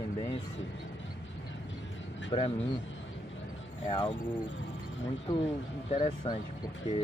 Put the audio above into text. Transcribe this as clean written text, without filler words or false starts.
Para mim é algo muito interessante, porque